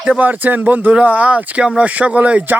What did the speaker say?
দেখতে পারছেন বন্ধুরা, আজকে আমরা সকলে।